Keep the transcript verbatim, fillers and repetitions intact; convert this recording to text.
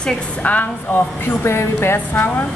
Six ounce of Pillsbury best flour.